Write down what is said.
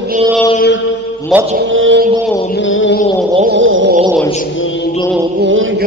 Matlubunu hoş buldu bu.